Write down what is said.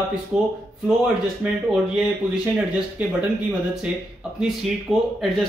आप इसको flow adjustment और ये पोजीशन एडजस्ट के बटन की मदद से अपनी सीट को एडजस्ट।